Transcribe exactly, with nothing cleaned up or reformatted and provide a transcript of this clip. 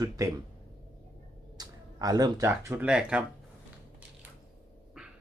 ชุดเต็ม อ่าเริ่มจากชุดแรกครับ